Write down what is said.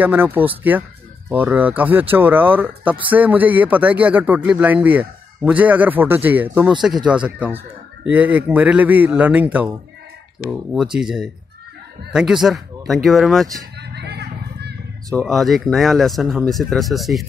मैंने वो पोस्ट किया और काफ़ी अच्छा हो रहा है। और तब से मुझे ये पता है कि अगर टोटली ब्लाइंड भी है, मुझे अगर फ़ोटो चाहिए तो मैं उससे खिंचवा सकता हूँ। ये एक मेरे लिए भी लर्निंग था वो, तो वो चीज़ है। Thank you sir, thank you very much. So आज एक नया लेसन हम इसी तरह से सीखते।